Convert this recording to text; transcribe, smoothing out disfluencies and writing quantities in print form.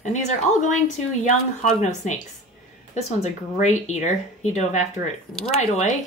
And these are all going to young hognose snakes. This one's a great eater. He dove after it right away.